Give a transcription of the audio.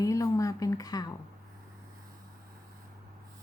นี้ลงมาเป็นเข่า